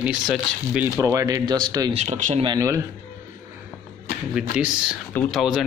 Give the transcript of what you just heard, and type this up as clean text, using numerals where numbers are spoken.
Any such bill provided, just a instruction manual with this 2000